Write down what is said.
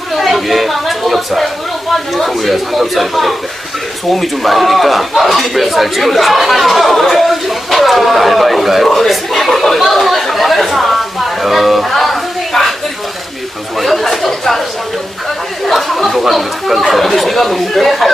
여기에 삼겹살, 또 위에 삼겹살이 받았는데 소음이 좀 많으니까 집에서 잘 찍어주세요. 저는 알바인가요? 방송하려고 익어가는 거 잠깐 기다려주세요.